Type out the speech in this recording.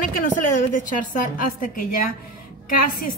Que no se le debe de echar sal hasta que ya casi